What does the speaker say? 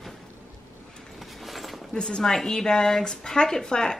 This is my eBags Pack It Flat